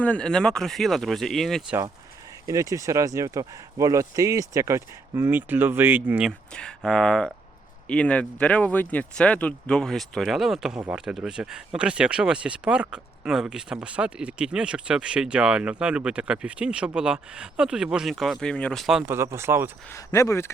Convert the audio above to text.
Не макрофіла, друзі, і не ця. І не ті всі різні ото волотисті, як кажуть, мітловидні. І не деревовидні, це тут довга історія, але воно того варте, друзі. Ну, красі, якщо у вас є парк, ну, якийсь там сад, і такий тіньочок, це взагалі ідеально. Вона любить така півтінь, що була. Ну, а тут і боженька по імені Руслан послав от небо відкрите.